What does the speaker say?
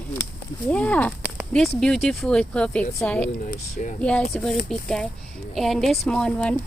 Yeah, this beautiful, perfect size. That's really nice, yeah. Yeah, it's a very big guy. And this small one.